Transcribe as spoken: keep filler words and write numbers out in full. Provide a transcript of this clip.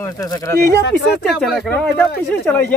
इया पीछे चला करा आजा पीछे चला।